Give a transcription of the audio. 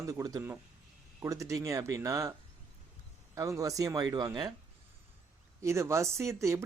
கொடுத்துடணும். கொடுத்துட்டீங்க அப்படின்னா அவங்க வசியமாயிடுவாங்க. இது வசியத்தை எப்படி